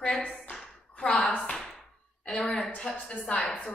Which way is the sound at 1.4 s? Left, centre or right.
Centre.